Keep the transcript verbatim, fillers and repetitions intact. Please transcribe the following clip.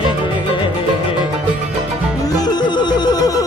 Ooh.